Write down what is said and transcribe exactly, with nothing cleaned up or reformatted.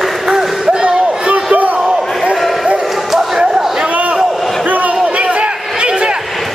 Circle.